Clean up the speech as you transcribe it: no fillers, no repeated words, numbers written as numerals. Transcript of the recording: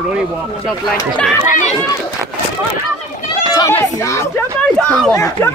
Only walk. Lovely. Thomas.